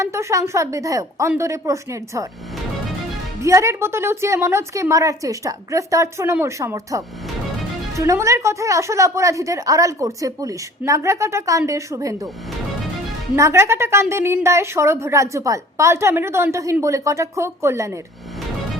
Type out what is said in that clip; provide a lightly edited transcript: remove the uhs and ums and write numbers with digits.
সাংসদ বিধায়ক, অন্দরে প্রশ্নের ঝড়। বিয়ারের বোতলে উঁচিয়ে মনোজকে মারার চেষ্টা, গ্রেফতার তৃণমূল সমর্থক। তৃণমূলের কথায় আসল অপরাধীদের আড়াল করছে পুলিশ, নাগরাকাটা কাণ্ডের শুভেন্দু। নাগরাকাটা কাণ্ডে নিন্দায় সরব রাজ্যপাল, পাল্টা মেরুদণ্ডহীন বলে কটাক্ষ কল্যাণের।